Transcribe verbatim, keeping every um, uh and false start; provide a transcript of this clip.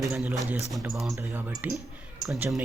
గంజిలో చేసుకుంటే బాగుంటుంది కాబట్టి కొంచెం.